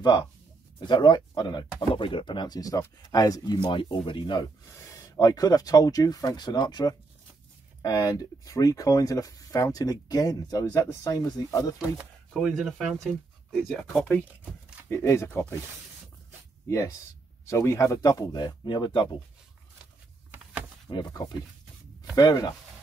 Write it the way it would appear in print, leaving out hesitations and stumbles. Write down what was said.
Is that right? I don't know. I'm not very good at pronouncing stuff, as you might already know. I Could Have Told You, Frank Sinatra, and Three Coins in a Fountain again. So is that the same as the other Three Coins in a Fountain? Is it a copy? It is a copy. Yes. So we have a double there. We have a double. We have a copy. Fair enough.